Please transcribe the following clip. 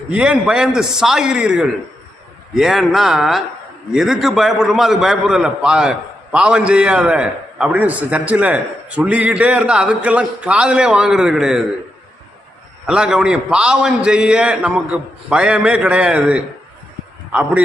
ஏன் பயந்து சாகிறீர்கள்? ஏன்னா எதுக்கு பயப்படுறோமோ அதுக்கு பயப்படுறதில்ல. பாவம் செய்யாத அப்படின்னு சர்ச்சில் சொல்லிக்கிட்டே இருந்தால் அதுக்கெல்லாம் காதிலே வாங்குறது கிடையாது. நல்லா கவனிங்க, பாவம் செய்ய நமக்கு பயமே கிடையாது. அப்படி.